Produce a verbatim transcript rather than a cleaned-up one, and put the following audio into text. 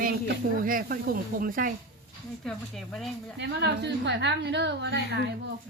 แมงกระปูแค่ค่อยข่มคมใส่ ไม่เกลือมาเก็บมาแรงไป แม่มาเราชื่อข่อยพังนี่เด้อว่าได้หลายบ่